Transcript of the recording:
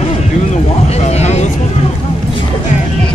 Doing the walk. Let's walk.